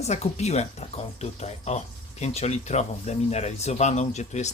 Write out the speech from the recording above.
Zakupiłem taką tutaj, o, 5-litrową demineralizowaną, gdzie tu jest